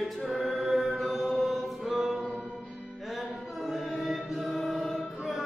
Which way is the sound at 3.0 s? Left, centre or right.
Centre.